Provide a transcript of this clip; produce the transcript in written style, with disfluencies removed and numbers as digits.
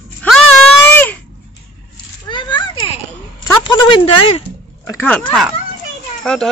Hi! Where are they? Tap on the window. I can't tap. Hold on.